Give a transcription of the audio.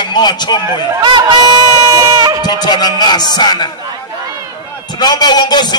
Ng'oa chombo hii. Mtoto anang'aa sana. Tunaomba uongozi.